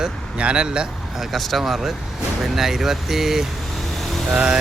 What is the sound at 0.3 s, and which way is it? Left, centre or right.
Speech, right.